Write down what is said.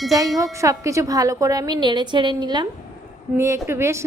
যাই হোক, সব কিছু ভালো করে আমি নেড়ে ছেড়ে নিলাম, নিয়ে একটু বেশ।